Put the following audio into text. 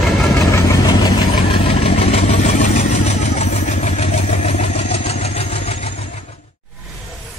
(no speech)